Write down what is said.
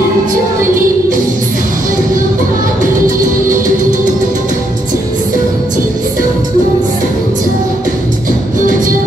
चोली।